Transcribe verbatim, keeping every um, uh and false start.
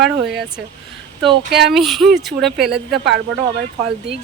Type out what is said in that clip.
হয়ে গেছে। তো ওকে আমি ছুঁড়ে ফেলে দিতে পারবো না, আবার ফল দিক।